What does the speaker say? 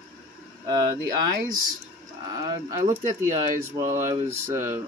The eyes, I looked at the eyes while I was